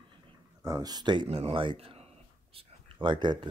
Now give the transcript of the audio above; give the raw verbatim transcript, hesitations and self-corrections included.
uh, statement like, like that.